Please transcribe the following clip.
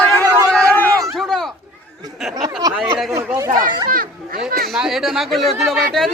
ছোট। এটা কোনো কথা না, এটা না করলে দুলাভাই।